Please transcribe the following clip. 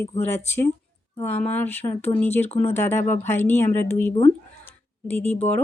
ঘোরাচ্ছে। তো আমার তো নিজের কোনো দাদা বা ভাই নেই, আমরা দুই বোন, দিদি বড়।